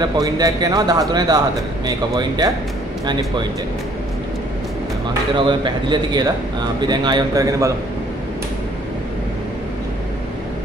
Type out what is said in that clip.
Point එකක් යනවා 13 14. මේක පොයින්ට් එකක්, අනිත් පොයින්ට් එක. මම හිතනවා ඔයගොල්ලෝ පැහැදිලි ඇති කියලා. අපි දැන් ආයෙ ඔන් කරගෙන බලමු.